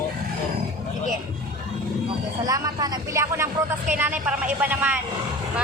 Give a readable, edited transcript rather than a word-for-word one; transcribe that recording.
Sige. Okay, salamat ha. Nagbili ako ng prutas kay nanay para maiba naman.